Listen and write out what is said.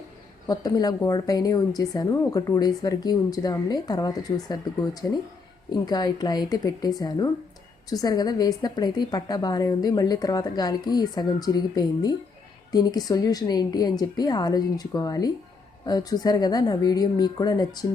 మొత్తం ఇలా గోడపైనే ఉంచేసాను. ఒక 2 డేస్ వరకు ఉంచుదాంలే, తర్వాత చూసి సర్దుకోవచ్చని ఇంకా ఇట్లా అయితే పెట్టేశాను. చూసారు కదా, వేసినప్పుడు అయితే ఈ పట్టా బాగానే ఉంది, మళ్ళీ తర్వాత గాలికి సగం చిరిగిపోయింది. దీనికి సొల్యూషన్ ఏంటి అని చెప్పి ఆలోచించుకోవాలి. చూసారు కదా, నా వీడియో మీకు కూడా నచ్చింది.